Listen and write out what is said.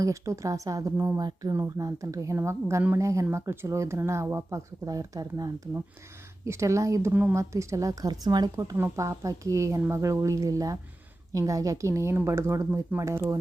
ಎಷ್ಟು ತ್ರಾಸ ಆದ್ರೂ ಮಾಡ್ರಿ ನೂರ್ನ ಅಂತನ್ರಿ. ಗಂಡ ಮನ್ಯಾಗ ಹೆಣ್ಮಕ್ಳು ಚಲೋ ಇದ್ರನ ಅವ್ವ ಅಪ್ಪ ಸುಖದಾಗ ಇರ್ತಾರೆ ಅಂತನು. ಇಷ್ಟೆಲ್ಲ ಇದ್ರೂ ಮತ್ತು ಇಷ್ಟೆಲ್ಲ ಖರ್ಚು ಮಾಡಿ ಕೊಟ್ರು ಪಾಪ ಆಕಿ ಹೆಣ್ಮಗಳು ಉಳಿಲಿಲ್ಲ. ಹಿಂಗಾಗಿ ಆಕಿನ ಏನು ಬಡ್ದು ಹೊಡೆದು ಇದು ಮಾಡ್ಯಾರೋ.